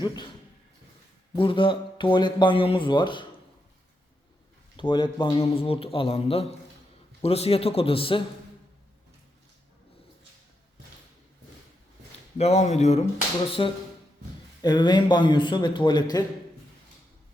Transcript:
Burada tuvalet banyomuz var. Tuvalet banyomuz bu alanda. Burası yatak odası. Devam ediyorum. Burası ebeveyn banyosu ve tuvaleti.